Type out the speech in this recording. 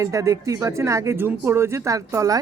এটা দেখতেই পাচ্ছেন, আগে ঝুমকো রয়েছে তার তলায়।